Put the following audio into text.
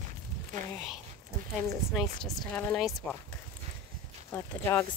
All right, sometimes it's nice just to have a nice walk. Let the dogs